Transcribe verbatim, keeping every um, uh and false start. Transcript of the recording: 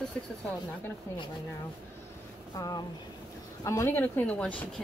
Six to twelve. Not gonna clean it right now. Um, I'm only gonna clean the one she can.